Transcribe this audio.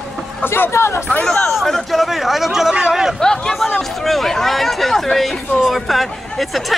Stop. I look جلابية, I look جلابية here. Through it. 1, 2, 3, 4, 5. It's a